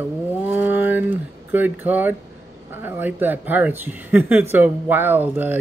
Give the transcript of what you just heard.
One good card. I like that Pirates. It's a wild